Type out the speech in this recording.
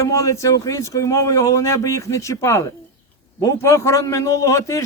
Молиться українською мовою, головне, би їх не чіпали. Був похорон минулого тижня.